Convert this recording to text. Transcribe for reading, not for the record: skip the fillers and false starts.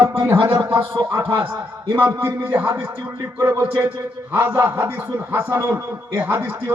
3528। ইমাম তিরমিজি হাদিসটি উল্লেখ করে বলছেন হাযা হাদিসুন হাসানুন, এই হাদিসটি।